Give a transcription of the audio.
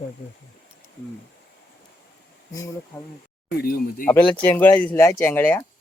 Video मध्ये. आपल्याला चेंगळ्या दिसल्या, चेंगळ्या.